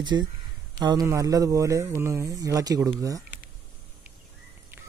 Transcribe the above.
അതൊന്ന് നല്ലതുപോലെ ഒന്ന് ഇളക്കി കൊടുക്കുക.